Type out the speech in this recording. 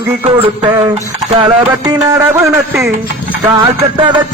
கொடுத்த களவட்டி நடவு நட்டு கால் சட்டதை.